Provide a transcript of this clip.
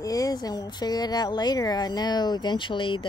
Is, and we'll figure it out later. I know eventually